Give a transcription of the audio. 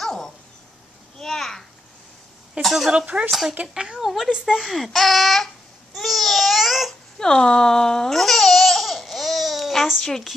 Owl. Yeah. It's a little purse like an owl. What is that? Meow. Aww. Astrid,